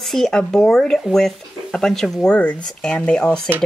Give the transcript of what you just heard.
See a board with a bunch of words, and they all say